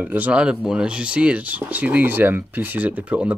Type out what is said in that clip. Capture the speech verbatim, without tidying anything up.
There's an added bonus. You see, it's, see these um, pieces that they put on the